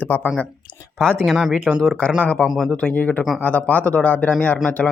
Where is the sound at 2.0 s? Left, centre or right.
Centre.